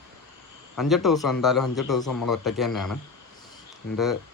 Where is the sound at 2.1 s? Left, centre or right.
Left.